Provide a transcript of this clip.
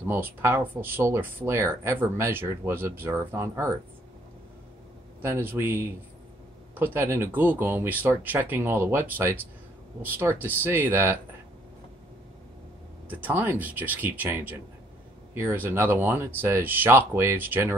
The most powerful solar flare ever measured was observed on Earth. Then as we put that into Google and we start checking all the websites, we'll start to see that the times just keep changing. Here is another one. It says shockwaves generated.